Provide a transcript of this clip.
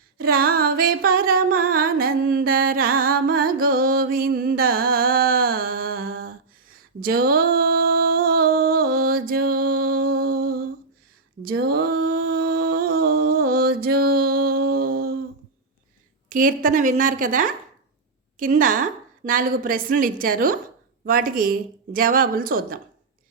రావే పరమానంద రామ గోవింద జో జో జో జో. కీర్తన విన్నారు కదా. కింద 4 ప్రశ్నలు ఇచ్చారు, వాటికి జవాబులు చూద్దాం.